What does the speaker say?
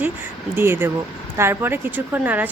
দিয়ে দেব। তারপরে কিছুক্ষণ নাড়া।